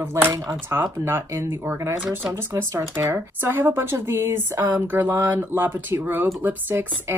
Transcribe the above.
Laying on top, not in the organizer. So I'm just gonna start there. So I have a bunch of these Guerlain La Petite Robe lipsticks,